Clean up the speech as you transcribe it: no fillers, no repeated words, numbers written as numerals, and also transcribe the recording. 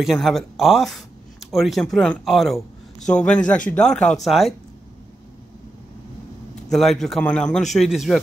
You can have it off or you can put it on auto. So when it's actually dark outside, the light will come on. Now I'm going to show you this real